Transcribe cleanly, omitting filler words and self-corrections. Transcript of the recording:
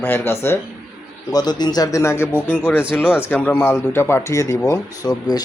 ভাইয়ের কাছে। গত 3-4 দিন আগে বুকিং করেছিল, আজকে আমরা মাল দুইটা পাঠিয়ে দিব। 24।